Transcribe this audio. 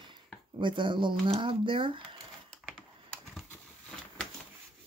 with a little knob there.